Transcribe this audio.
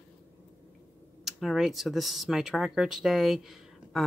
All right, so this is my tracker today.